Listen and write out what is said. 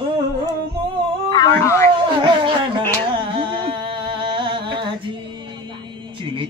Chini.